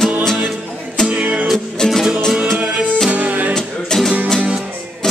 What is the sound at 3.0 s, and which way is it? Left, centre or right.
Music, right.